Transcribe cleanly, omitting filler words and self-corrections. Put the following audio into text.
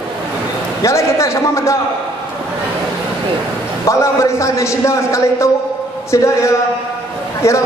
Nya alai kitai sama meda bala Barisan Nasional sekali tu sida iya. Ira.